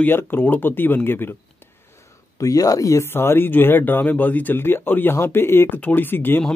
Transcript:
यार करोड़पति बन गए फिर। तो यार ये सारी जो है ड्रामेबाजी चल रही है। और यहाँ पे एक थोड़ी सी गेम।